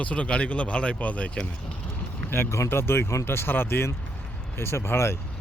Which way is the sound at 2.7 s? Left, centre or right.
Left.